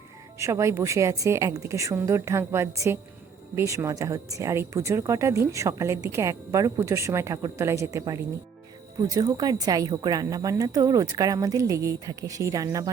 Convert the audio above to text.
সবাই বসে আছে, একদিকে সুন্দর ঢাক বাজছে, বেশ মজা হচ্ছে। আর এই পুজোর কটা দিন সকালের দিকে একবারও পুজোর সময় ঠাকুরতলায় যেতে পারিনি। পুজো হোক আর যাই হোক, রান্নাবান্না তো রোজকার আমাদের লেগেই থাকে। সেই রান্না।